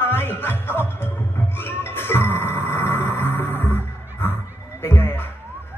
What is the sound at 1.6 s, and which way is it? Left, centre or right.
Music, left.